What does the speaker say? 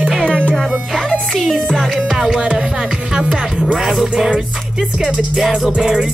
And I travel galaxies, blogging about what I find. I found razzleberries, discovered dazzleberries.